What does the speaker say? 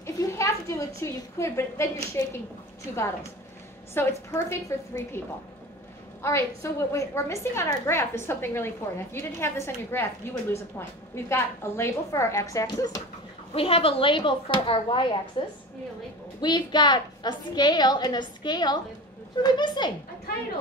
If you have to do with two, you could, but then you're shaking two bottles. So it's perfect for three people. All right, so what we're missing on our graph is something really important. If you didn't have this on your graph, you would lose a point. We've got a label for our x-axis. We have a label for our y-axis. We need a label. We've got a scale and a scale. What are we missing? A title.